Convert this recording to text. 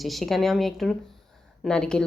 সেখানে আমি একটু নারকেল।